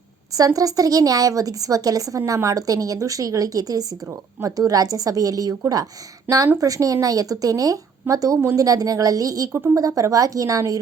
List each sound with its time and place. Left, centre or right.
0.3 s a woman's voice: right
9.5 s speech: right
9.7 s a woman's voice: right